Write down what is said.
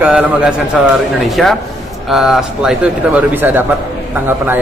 Ke Lembaga Sensor Indonesia. Setelah itu kita baru bisa dapat tanggal penayangan.